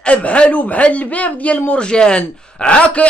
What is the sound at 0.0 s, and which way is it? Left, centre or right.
Speech, left.